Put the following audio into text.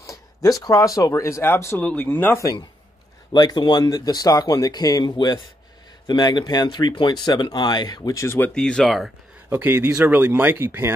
This crossover is absolutely nothing like the one, the stock one that came with the Magnepan 3.7i, which is what these are. Okay, these are really Mikey